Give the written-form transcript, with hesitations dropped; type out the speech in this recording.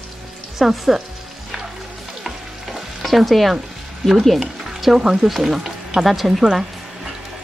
上色，像这样有点焦黄就行了，把它盛出来。